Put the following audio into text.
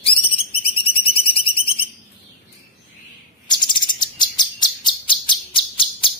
(no speech)